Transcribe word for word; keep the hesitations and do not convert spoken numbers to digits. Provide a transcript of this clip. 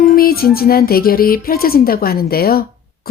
흥미진진한 대결이 펼쳐진다고 하는데요.